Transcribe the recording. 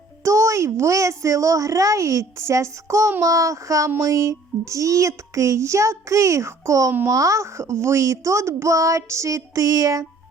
Той весело грається з комахами. Дітки, яких комах ви тут бачите?